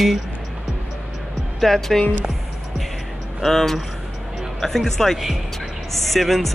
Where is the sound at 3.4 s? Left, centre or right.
Centre.